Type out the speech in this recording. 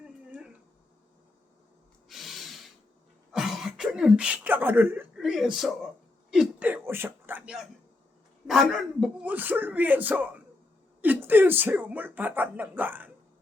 주님 십자가를 위해서 이때 오셨다면 나는 무엇을 위해서 이때 세움을 받았는가?